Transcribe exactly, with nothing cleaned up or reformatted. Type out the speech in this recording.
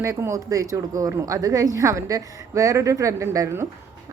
മുഖത്ത് തേച്ച് കൊടുക്കുക പറഞ്ഞു. അത് കഴിഞ്ഞ് അവന്റെ വേറൊരു ഫ്രണ്ട് ഉണ്ടായിരുന്നു.